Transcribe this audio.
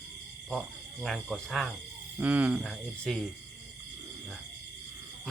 เพราะงานก่อสร้าง นะ FC นะ